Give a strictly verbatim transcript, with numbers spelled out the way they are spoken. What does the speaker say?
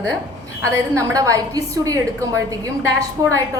അതായത് നമ്മുടെ Y T studio എടുക്കുമ്പോഴത്തേക്കും ഡാഷ്ബോർഡായിട്ട്.